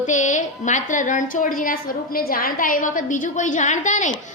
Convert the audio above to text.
પોતે માત્ર રણછોડજીના સ્વરૂપને જાણતા, એ વખત બીજું કોઈ જાણતા નહીં.